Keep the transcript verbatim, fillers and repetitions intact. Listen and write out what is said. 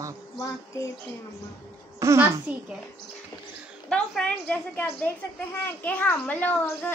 बातें बस ठीक है। तो फ्रेंड, जैसे कि आप देख सकते हैं कि हम लोग।